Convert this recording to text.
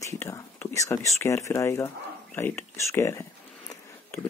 Theta, तो इसका भी स्क्वायर फिर आएगा, राइट, स्क्वायर है। तो।